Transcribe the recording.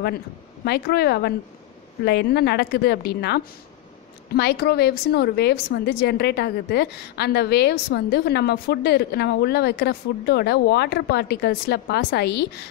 Microwave அவனில் என்ன நடக்குது அப்படின்னா, மைக்ரோவேவ்ஸ்னு ஒரு வேவ்ஸ் வந்து ஜென்ரேட் ஆகுது. அந்த வேவ்ஸ் வந்து நம்ம ஃபுட்டு நம்ம உள்ளே வைக்கிற ஃபுட்டோட வாட்டர் பார்ட்டிகல்ஸில் பாஸ் ஆகி.